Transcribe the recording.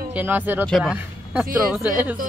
Que no hacer otra. Sí, es cierto.